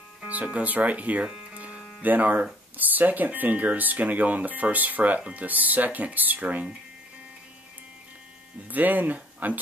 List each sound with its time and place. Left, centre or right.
0.3 s speech: right
1.5 s hum: right
2.0 s speech: right
8.6 s speech: right